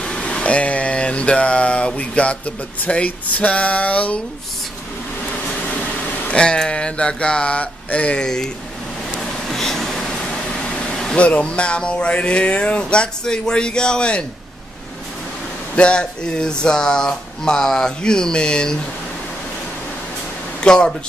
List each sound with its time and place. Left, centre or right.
0.0 s a sound: centre
5.5 s speech: left
9.2 s a sound: centre
11.1 s speech: left
15.7 s speech: centre
20.6 s speech: centre